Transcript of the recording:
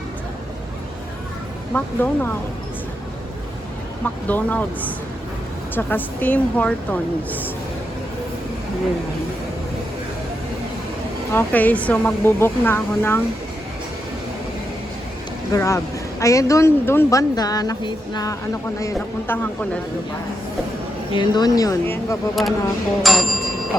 McDonald's. McDonald's. Tsaka Tim Hortons. Ayan. Okay, so magbubook na ako ng Grab. Ayan, doon banda, nakita na ano ko na yun, napuntahan ko na doon. Yun, doon yun. Ayan, bababa na ako at